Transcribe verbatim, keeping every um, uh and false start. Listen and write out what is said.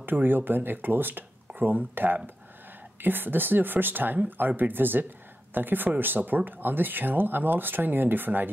To reopen a closed Chrome tab. If this is your first time or repeat visit, thank you for your support. On this channel, I'm always trying new and different ideas.